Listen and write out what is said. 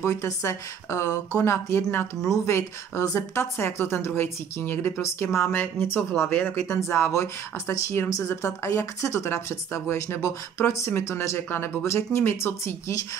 Nebojte se konat, jednat, mluvit, zeptat se, jak to ten druhý cítí. Někdy prostě máme něco v hlavě, takový ten závoj a stačí jenom se zeptat, a jak si to teda představuješ, nebo proč si mi to neřekla, nebo řekni mi, co cítíš.